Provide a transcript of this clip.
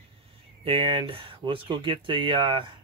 And let's go get the